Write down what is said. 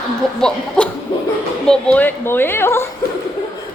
뭐예요?